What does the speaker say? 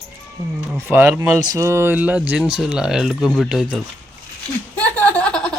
Formals ಇಲ್ಲ, jeans ಇಲ್ಲ, ಎರಡಕ್ಕೂ ಬಿಟ್ಟೋಯ್ತದು.